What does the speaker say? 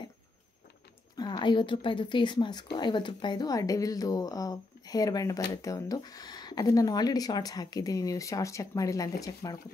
50 ರೂಪಾಯಿದು face mask, 50 ರೂಪಾಯಿದು ಆ ಡೆವಿಲ್ದು ಹೇರ್ ಬ್ಯಾಂಡ್ ಬರುತ್ತೆ ಒಂದು. ಅದನ್ನು ನಾನು ಆಲ್ರೆಡಿ ಶಾರ್ಟ್ಸ್ ಹಾಕಿದ್ದೀನಿ, ನೀವು ಶಾರ್ಟ್ಸ್ ಚೆಕ್ ಮಾಡಿಲ್ಲ ಅಂತ ಚೆಕ್ ಮಾಡ್ಕೊ.